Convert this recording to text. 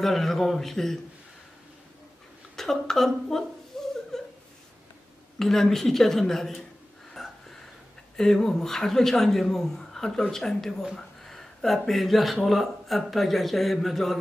Rizga bikî. Ta qet gilembişî kesin nebî. Ê mom, heta kengê mom, heta kengê mom. Ve 50 sala ev PKK'ê mecal.